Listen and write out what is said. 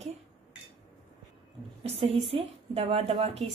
और सही से दबा दबा के।